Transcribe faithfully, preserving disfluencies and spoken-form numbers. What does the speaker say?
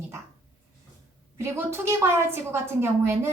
그리고 투기과열지구 같은 경우에는